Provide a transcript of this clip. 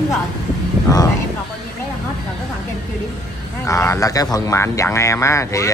Rồi. Em còn bao nhiêu lấy ra hết rồi cái phần kia em chưa điểm. À, là cái phần mà anh dặn em á thì.